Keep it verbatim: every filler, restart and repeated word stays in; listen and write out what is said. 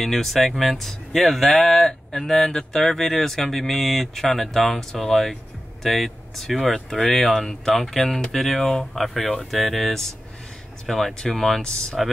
A new segment. Yeah, that, and then the third video is gonna be me trying to dunk, so like day two or three on dunking video. I forget what day it is. It's been like two months. I've been